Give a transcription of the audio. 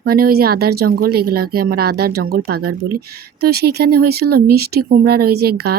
মানে ওই যে আদার জঙ্গল, এগুলাকে আমরা আদার জঙ্গল পাগার বলি। তো সেইখানে হয়েছিল মিষ্টি কুমড়ার ওই যে গাছ।